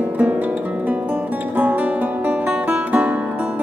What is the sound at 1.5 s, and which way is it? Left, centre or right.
Music, right.